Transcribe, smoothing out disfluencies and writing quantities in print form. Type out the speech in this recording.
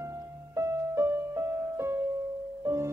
(no speech)